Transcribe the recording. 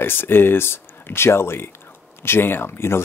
Is jelly, jam, you know,